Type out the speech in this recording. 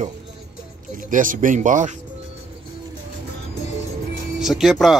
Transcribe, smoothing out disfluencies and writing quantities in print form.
Ó. Ele desce bem embaixo. Isso aqui é para